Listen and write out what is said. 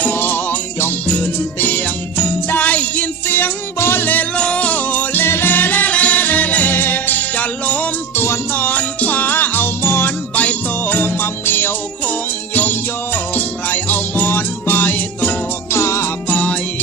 มองย่องขึ้นเตียง ได้ยินเสียงโบเลโล เลเลเลเลเลเล จะล้มตัวนอนคว้าเอาหมอนใบโตมาเมียวคงยงโยกใครเอาหมอนใบโตข้าไป